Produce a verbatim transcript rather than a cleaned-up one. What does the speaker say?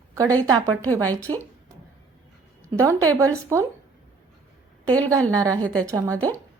कढई तापत ठेवायची. दोन टेबलस्पून तेल घालणार आहे त्याच्यामध्ये.